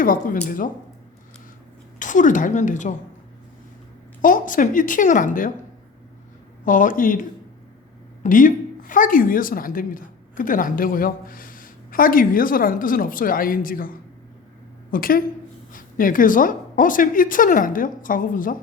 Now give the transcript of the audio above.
바꾸면 되죠. to를 달면 되죠. 어? 쌤, eating은 안 돼요? 이 live 하기 위해서는 안 됩니다. 그때는 안 되고요. 하기 위해서라는 뜻은 없어요. ing가. 오케이? 예, 그래서 쌤, eaten은 안 돼요? 과거분사?